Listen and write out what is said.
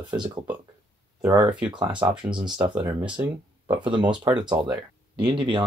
The physical book. There are a few class options and stuff that are missing, but for the most part it's all there. D&D Beyond.